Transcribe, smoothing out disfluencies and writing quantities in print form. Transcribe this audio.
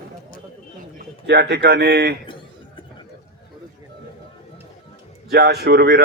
या ठिकाणी ज्या शूरवीर.